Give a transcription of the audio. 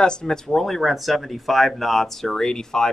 Estimates were only around 75 knots or 85